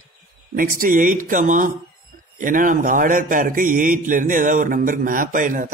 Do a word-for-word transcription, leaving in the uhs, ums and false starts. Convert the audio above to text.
Next eight comma, ஏன்னா நமக்கு order பேருக்கு எயிட்லேருந்து ஏதாவது ஒரு நம்பருக்கு மேப் ஆயிருந்தா.